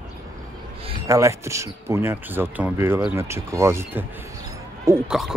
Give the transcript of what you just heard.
Električni punjač za automobile, znači ako vozite, kako.